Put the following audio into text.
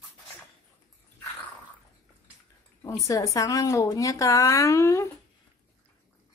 Uống sữa xong là ngủ nha con.